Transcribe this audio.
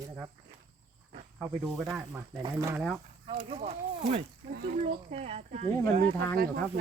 นะครับ เข้าไปดูก็ได้มาไหนๆมาแล้ว มันจุ่มลุกแท้อาจารย์ นี่มันมีทางอยู่ครับ